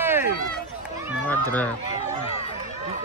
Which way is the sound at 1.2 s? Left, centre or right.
Centre.